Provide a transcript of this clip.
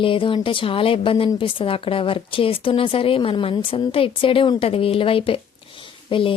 లేదు అంటే చాలా ఇబ్బంది అనిపిస్తుంది. అక్కడ వర్క్ చేస్తున్నా సరే మన మనసు అంతా ఇటు సైడే ఉంటుంది, వీళ్ళ వైపే. వీళ్ళు.